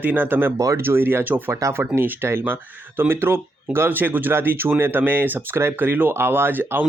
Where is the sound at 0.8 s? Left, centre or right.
Right.